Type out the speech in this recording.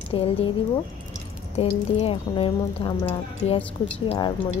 তেল দিয়ে দিব। তেল দিয়ে এখন এর মধ্যে আমরা পেঁয়াজ কুচি আর মরিচ।